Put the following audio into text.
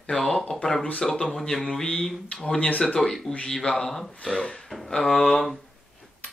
Jo, opravdu se o tom hodně mluví, hodně se to i užívá. To jo.